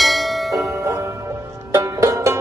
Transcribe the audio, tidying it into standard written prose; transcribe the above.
(no speech)